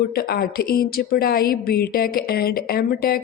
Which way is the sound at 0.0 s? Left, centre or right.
Left.